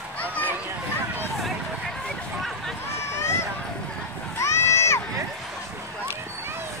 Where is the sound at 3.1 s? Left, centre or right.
Left.